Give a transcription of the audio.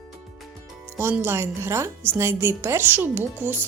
Онлайн-гра "Знайди першу букву.